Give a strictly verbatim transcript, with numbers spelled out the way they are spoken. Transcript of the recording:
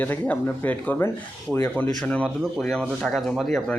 থাকি। আপনি পেড করবেন কুরিয়ার কন্ডিশনের মাধ্যমে, কুরিয়ার মাধ্যমে টাকা জমা দিয়ে আপনার।